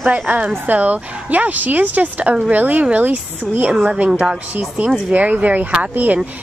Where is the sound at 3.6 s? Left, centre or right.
Right.